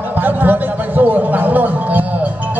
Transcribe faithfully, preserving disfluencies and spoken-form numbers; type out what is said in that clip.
ไปชวนจะไปสู้หลังนุ่นเออ